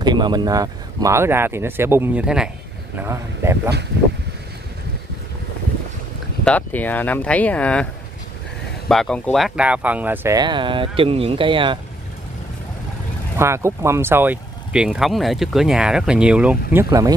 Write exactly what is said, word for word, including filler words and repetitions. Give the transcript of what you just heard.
Khi mà mình mở ra thì nó sẽ bung như thế này, nó đẹp lắm. Tết thì Nam thấy bà con cô bác đa phần là sẽ trưng những cái hoa cúc mâm xôi truyền thống này ở trước cửa nhà rất là nhiều luôn, nhất là mấy.